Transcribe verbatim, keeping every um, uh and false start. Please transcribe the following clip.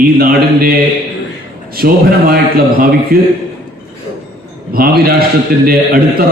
ഈ നാടിന്റെ ശോഭനമായിട്ടുള്ള ഭാവിക്ക്, ഭാവി രാഷ്ട്രത്തിന്റെ അടിത്തറ.